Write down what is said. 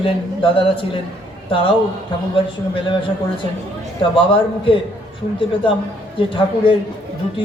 দাদারা ছিলেন, তারাও ঠাকুরবাড়ির সঙ্গে মেলামেশা করেছেন। তা বাবার মুখে শুনতে পেতাম যে ঠাকুরের দুটি